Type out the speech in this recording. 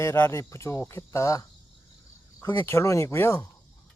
미네랄이 부족했다. 그게 결론이고요.